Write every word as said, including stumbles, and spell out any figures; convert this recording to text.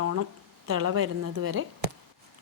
ഓണം തിള വരുന്നത് വരെ.